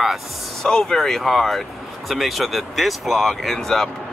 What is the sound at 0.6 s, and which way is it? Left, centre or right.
Speech, centre.